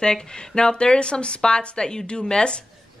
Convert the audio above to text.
Thick. Now, if there is some spots that you do miss,